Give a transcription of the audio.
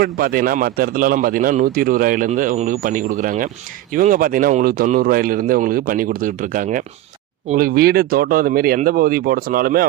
பார்த்தீங்கன்னா மற்ற இடத்துலலாம் பார்த்தீங்கன்னா 120 ரூபாயிலேருந்து உங்களுக்கு பண்ணி கொடுக்குறாங்க. இவங்க பார்த்தீங்கன்னா உங்களுக்கு 90 ரூபாயிலேருந்து உங்களுக்கு பண்ணி கொடுத்துக்கிட்டு இருக்காங்க. உங்களுக்கு வீடு, தோட்டம் இதுமாரி எந்த பகுதி போட சொன்னாலுமே.